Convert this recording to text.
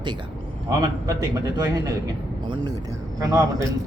ติกอ่ะ อ๋อมันพลาสติกมันจะช่วยให้หนืดไง อ๋อมันหนืดนะ ข้างนอกมันเป็น